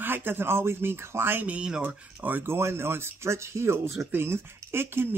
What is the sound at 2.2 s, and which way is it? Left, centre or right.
Speech, right.